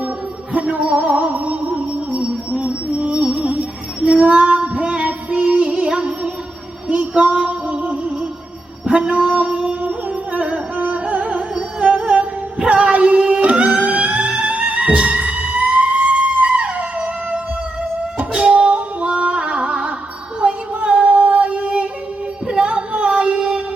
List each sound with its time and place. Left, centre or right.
0.5 s music: right
8.9 s a sound: right
9.8 s music: right
20.4 s female singing: right